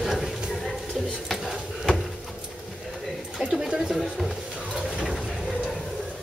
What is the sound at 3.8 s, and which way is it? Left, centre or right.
Speech, centre.